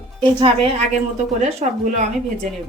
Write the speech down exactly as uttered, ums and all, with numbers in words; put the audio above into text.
এইভাবে আগের মতো করে সবগুলো আমি ভেজে নেব।